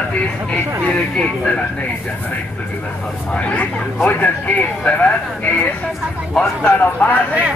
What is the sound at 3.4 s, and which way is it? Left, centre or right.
Speech, left.